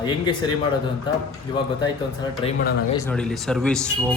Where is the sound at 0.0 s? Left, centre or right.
Centre.